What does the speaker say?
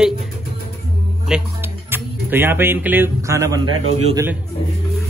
ले। तो यहाँ पे इनके लिए खाना बन रहा है डॉगियों के लिए।